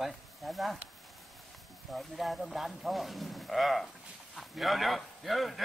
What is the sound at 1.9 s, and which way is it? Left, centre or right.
Speech, centre.